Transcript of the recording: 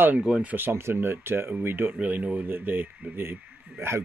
Than going for something that we don't really know how